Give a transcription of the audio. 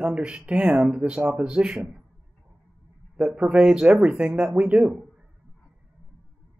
Understand this opposition that pervades everything that we do.